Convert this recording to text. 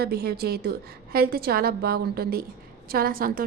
Behave చేయొద్దు. Health చాలా బాగుంటుంది. చాలా సంతోషం.